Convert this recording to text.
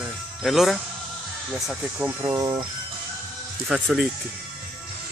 E allora? Mi sa che compro i fazzoletti.